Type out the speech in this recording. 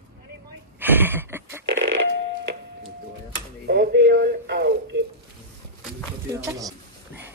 Ovi on auki. Kiitos.